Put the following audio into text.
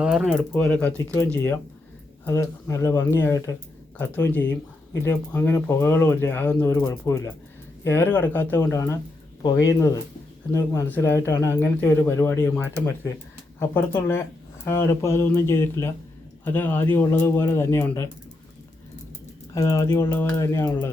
സാധാരണ അടുപ്പ് പോലെ കത്തിക്കുകയും ചെയ്യാം. അത് നല്ല ഭംഗിയായിട്ട് കത്തുകയും ചെയ്യും. വലിയ അങ്ങനെ പുകകളുമില്ല, യാതൊന്നും ഒരു കുഴപ്പമില്ല. എയർ കടക്കാത്തത് കൊണ്ടാണ് പുകയുന്നത് എന്ന് മനസ്സിലായിട്ടാണ് അങ്ങനത്തെ ഒരു പരിപാടി മാറ്റം വരുത്തിയത്. അപ്പുറത്തുള്ള ആ അടുപ്പ് അതൊന്നും ചെയ്തിട്ടില്ല. അത് ആദ്യം ഉള്ളതുപോലെ തന്നെയുണ്ട്. അത് ആദ്യമുള്ള പോലെ തന്നെയാണുള്ളത്.